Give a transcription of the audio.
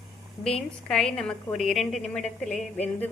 Beans காய் நமக்கு ஒரு 2 நிமிடத்திலே வெந்து.